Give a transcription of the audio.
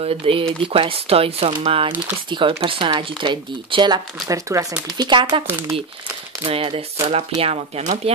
Di questo, insomma, di questi personaggi 3D. C'è l'apertura semplificata, quindi noi adesso l'apriamo piano piano.